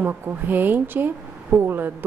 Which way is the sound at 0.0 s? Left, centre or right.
Right.